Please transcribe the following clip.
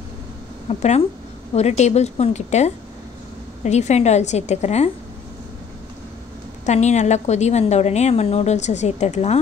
அப்புறம் 1 table spoon கிட்ட refined oil சேர்த்துக்கிறேன். தண்ணி நல்லா கொதி வந்த உடனே நம்ம நூடுல்ஸை சேர்த்துடலாம்.